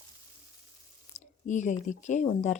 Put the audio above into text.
ಈಗ ಇದಕ್ಕೆ ಒಂದು